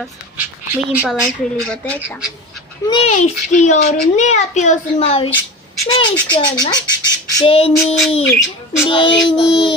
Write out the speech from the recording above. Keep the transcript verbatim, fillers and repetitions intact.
Мы им положили вот это. Ne istiyorum? Ne yapıyorsun Maviş? Ne istiyorsun lan? Beni, beni.